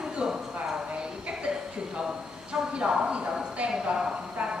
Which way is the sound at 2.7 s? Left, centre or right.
Right.